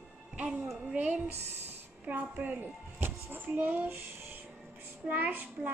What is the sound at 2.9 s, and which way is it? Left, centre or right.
Speech, right.